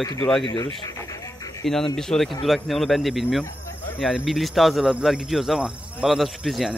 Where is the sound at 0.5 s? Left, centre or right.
Left.